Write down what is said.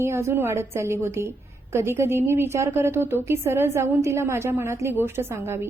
अजून वाढत चालली होती. कधी कधी मी विचार करत होतो की सरळ जाऊन तिला माझ्या मनातली गोष्ट सांगावी.